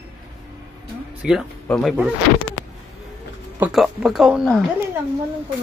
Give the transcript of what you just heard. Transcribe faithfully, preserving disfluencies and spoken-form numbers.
Sige lang, pa may pulot. Pagka, pagkaon na. Dali lang, manong ko.